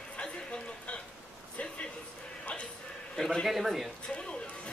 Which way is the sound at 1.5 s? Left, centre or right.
Left.